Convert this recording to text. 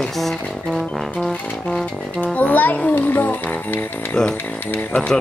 Lightning bolt. Da.